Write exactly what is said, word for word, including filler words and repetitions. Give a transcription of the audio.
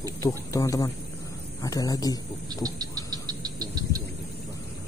Tuh teman-teman, ada lagi tuh.